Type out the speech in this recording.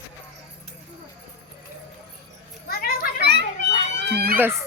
बस.